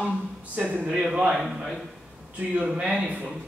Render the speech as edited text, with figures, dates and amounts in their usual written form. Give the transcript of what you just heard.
Set in the real line, right, to your manifold.